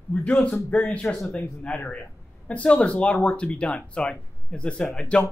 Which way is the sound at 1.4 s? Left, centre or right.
Left.